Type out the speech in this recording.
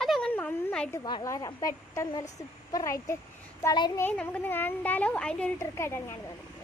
അതങ്ങനെ നന്നായിട്ട് വളരാം, പെട്ടെന്ന് നല്ല സൂപ്പറായിട്ട് വളരുന്നേ നമുക്കൊന്ന് കണ്ടാലോ? അതിന്റെ ഒരു ട്രിക്കായിട്ടാണ് ഞാൻ വന്നത്.